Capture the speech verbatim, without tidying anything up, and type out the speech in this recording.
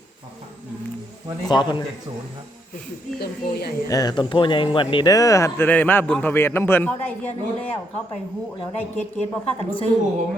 วันนี้ ขอเพิ่น เจ็ดศูนย์ครับ ต้นโพใหญ่ เออต้นโพใหญ่งวดนี้เด้อจะได้มาบุญพระเวทน้ำเพิ่น เขาได้เทื่อนึงแล้ว เขาไปหุแล้วได้เจ็ดเจ็ดบ่พากันซื้อ ตู้ผม